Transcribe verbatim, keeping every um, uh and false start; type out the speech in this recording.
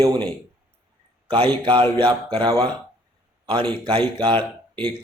देऊ नये. काही काळ व्याप करावा आणि काही काळ एक.